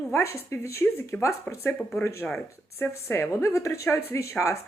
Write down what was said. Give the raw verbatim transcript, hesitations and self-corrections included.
Ваші співвітчизники вас про це попереджають. Це все. Вони витрачають свій час.